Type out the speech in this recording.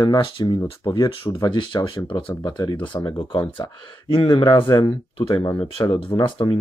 17 minut w powietrzu, 28% baterii do samego końca. Innym razem, tutaj mamy przelot 12-minutowy.